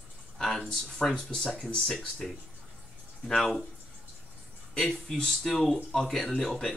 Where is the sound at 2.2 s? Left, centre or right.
Centre.